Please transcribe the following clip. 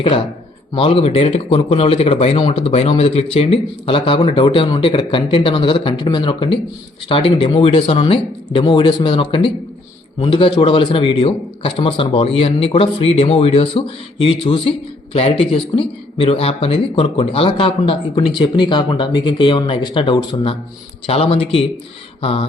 ఇక్కడ మామూలుగా మీరు డైరెక్ట్గా కొనుక్కున్న వాళ్ళైతే ఇక్కడ బైనో ఉంటుంది, బైనో మీద క్లిక్ చేయండి. అలా కాకుండా డౌట్ ఏమైనా ఉంటే ఇక్కడ కంటెంట్ అని ఉంది కదా, కంటెంట్ మీద నొక్కండి. Starting demo videos అని ఉన్నాయి, డెమో వీడియోస్ మీద నొక్కండి. ముందుగా చూడవలసిన వీడియో, కస్టమర్స్ అనుభవాలు, ఇవన్నీ కూడా free demo videos. ఇవి చూసి క్లారిటీ చేసుకుని మీరు యాప్ అనేది కొనుక్కోండి. అలా కాకుండా ఇప్పుడు నేను చెప్పినవి కాకుండా మీకు ఇంకా ఏమన్నా ఎక్స్ట్రా డౌట్స్ ఉన్నా, చాలామందికి